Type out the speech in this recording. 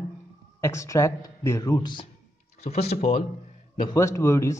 extract their roots. So first of all, the first word is